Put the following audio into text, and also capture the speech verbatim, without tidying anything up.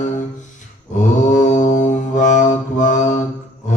ॐ वाक् वाक्।